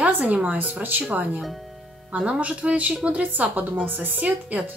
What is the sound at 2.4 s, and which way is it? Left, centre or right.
Speech, right.